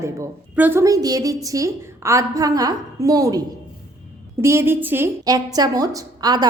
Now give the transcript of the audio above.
দেব। প্রথমেই দিয়ে দিচ্ছি আধ ভাঙা মৌরি, দিয়ে দিচ্ছি 1 চামচ আদা।